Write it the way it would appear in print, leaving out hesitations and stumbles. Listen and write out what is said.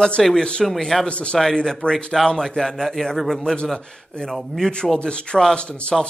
Let's say we assume we have a society that breaks down like that and that everyone lives in a mutual distrust and self.